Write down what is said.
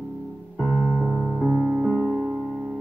(no speech)